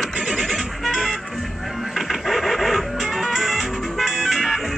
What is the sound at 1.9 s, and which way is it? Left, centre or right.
Music, centre.